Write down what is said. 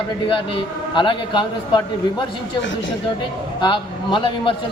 రెడ్డి గారిని అలాగే కాంగ్రెస్ పార్టీ విమర్శించే ఉద్దేశంతో మళ్ళీ విమర్శలు.